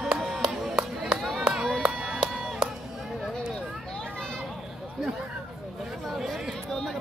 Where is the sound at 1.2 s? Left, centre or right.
Centre.